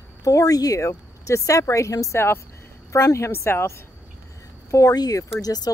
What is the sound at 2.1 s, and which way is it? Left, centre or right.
Speech, left.